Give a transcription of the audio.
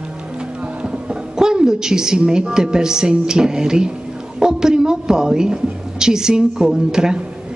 Quando ci si mette per sentieri, o prima o poi ci si incontra.